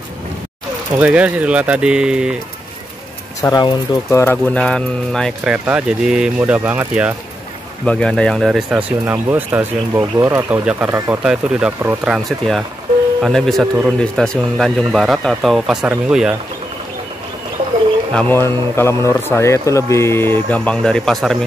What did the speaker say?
Oke guys, itulah tadi cara untuk ke Ragunan naik kereta. Jadi mudah banget ya. Bagi Anda yang dari stasiun Nambo, stasiun Bogor atau Jakarta Kota itu tidak perlu transit ya. Anda bisa turun di stasiun Tanjung Barat atau Pasar Minggu ya. Namun kalau menurut saya itu lebih gampang dari Pasar Minggu.